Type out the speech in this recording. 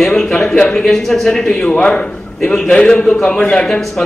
They will collect the applications and send it to you, or they will guide them to come and attend.